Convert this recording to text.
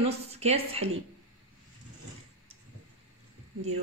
نص كاس حليب. نديرو.